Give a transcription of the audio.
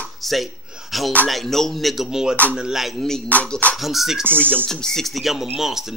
Say, I don't like no nigga more than I like me, nigga. I'm 6'3", I'm 260, I'm a monster.